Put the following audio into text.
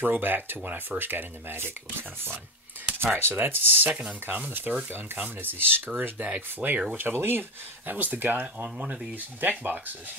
Throwback to when I first got into Magic. It was kind of fun. All right, so that's second uncommon. The third uncommon is the Skirsdag Flayer, which I believe that was the guy on one of these deck boxes.